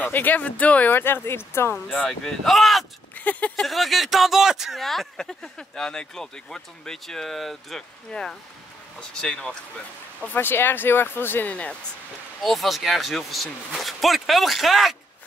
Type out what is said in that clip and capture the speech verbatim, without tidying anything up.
Ik heb het door, je wordt echt irritant. Ja, ik weet het. Oh, wat? Zeg dat ik irritant word! Ja? Ja, nee, klopt. Ik word dan een beetje uh, druk. Ja. Als ik zenuwachtig ben. Of als je ergens heel erg veel zin in hebt. Of als ik ergens heel veel zin in heb. Word ik helemaal gek!